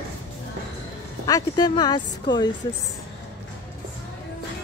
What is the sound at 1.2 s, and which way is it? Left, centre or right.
Speech, centre.